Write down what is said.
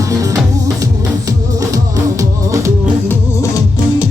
Mutsuz sılama.